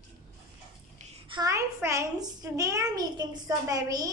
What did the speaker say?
Hi friends, today I'm eating strawberry.